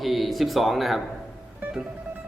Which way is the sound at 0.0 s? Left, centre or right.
Centre.